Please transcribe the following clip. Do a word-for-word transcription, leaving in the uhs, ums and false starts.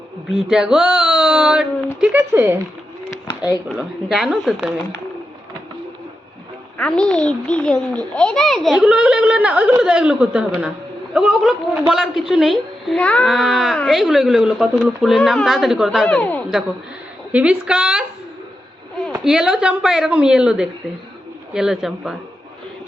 বিটাগোড, ঠিক আছে? এইগুলো জানো তো তুমি। আমি এই জঙ্গি এটা। এগুলো এগুলো এগুলো না, ওইগুলো এগুলো করতে হবে না, ওগুলো ওগুলো বলার কিছু নেই। না। আহ, এইগুলো এগুলো এগুলো কতগুলো ফুলের নাম, তাড়াতাড়ি করো, তাড়াতাড়ি। দেখো, হিবিস্কাস, ইয়েলো চম্পা, এরকম ইয়েলো দেখতে, ইয়েলো চম্পা।